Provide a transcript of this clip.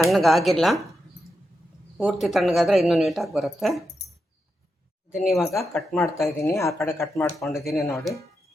ತಣ್ಣಗಾಗಿಲ್ಲ, ಪೂರ್ತಿ ತಣ್ಣಗಾದರೆ ಇನ್ನೂ ನೀಟಾಗಿ ಬರುತ್ತೆ. ಇದನ್ನ ಇವಾಗ ಕಟ್ ಮಾಡ್ತಾಯಿದ್ದೀನಿ. ಆ ಕಡೆ ಕಟ್ ಮಾಡ್ಕೊಂಡಿದ್ದೀನಿ ನೋಡಿ.